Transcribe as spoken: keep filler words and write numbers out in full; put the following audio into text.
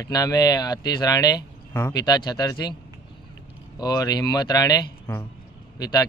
घटना में आतिश राणे हाँ। पिता छतर सिंह और हिम्मत राणे हाँ। पिता।